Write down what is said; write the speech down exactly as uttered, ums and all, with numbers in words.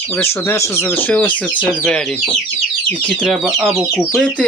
Лише одне, що залишилося, це двері, які треба або купити,